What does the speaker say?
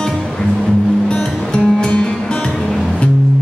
(no speech)